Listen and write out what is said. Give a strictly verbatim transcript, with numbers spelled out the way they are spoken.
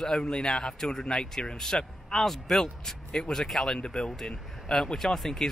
Only now have two hundred and eighty rooms. So, as built, it was a calendar building, uh, which I think is